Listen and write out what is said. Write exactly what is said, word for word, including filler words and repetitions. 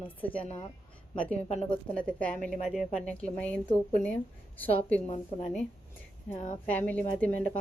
ಮಸ್ತ್ ಜನ ಮದಿಮೆ ಪಂಡ ಗೊತ್ತುಂಡತೆ, ಫ್ಯಾಮಿಲಿ ಮದಿಮೆ ಪಂಡ ಮೈನ್ ತೂಪುನೆ ಶಾಪಿಂಗ್ ಮನ್ಪುನನೆ. ಫ್ಯಾಮಿಲಿ ಮದಿಮೆ.